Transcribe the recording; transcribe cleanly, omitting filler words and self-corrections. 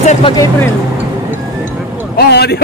Sir, pag April. Oh, di.